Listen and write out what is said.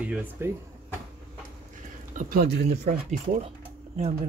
USB. I plugged it in the front before. Now I'm going